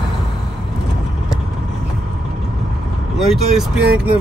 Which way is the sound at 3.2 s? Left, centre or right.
Centre.